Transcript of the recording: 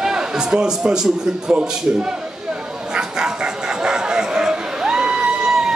It's my special concoction.